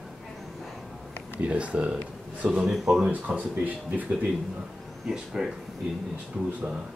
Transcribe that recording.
He has the, so the only problem is constipation, difficulty in Yes, correct. In stools.